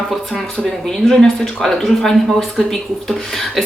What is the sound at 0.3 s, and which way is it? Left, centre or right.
Speech, centre.